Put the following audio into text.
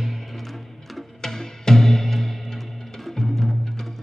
(no speech)